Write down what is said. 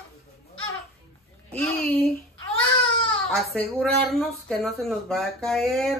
Y asegurarnos que no se nos va a caer.